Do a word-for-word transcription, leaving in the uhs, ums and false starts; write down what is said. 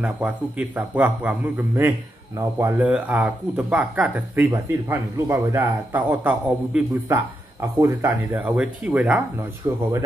นะปาสุกิตาปะปะมุกเมနော်ပွာလေအာကုတပကတစီပါတိဖာနေလူဘဝဒတာအောတာအောဘူဘိဘူစာအခုတနေတဲ့အဝဲထီဝဲတာနော်ချေခေါ်ဝဲ။